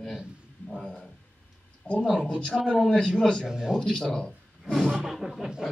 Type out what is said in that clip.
ね。はい。こんなのこち亀のね、日暮がね、起きてきたら。